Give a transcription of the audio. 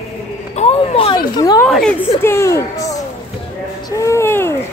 Oh my god, it stinks! Jeez.